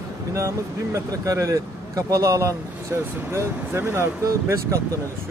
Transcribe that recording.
Binamız 1000 metrekareli kapalı alan içerisinde zemin artı 5 kattan oluşuyor.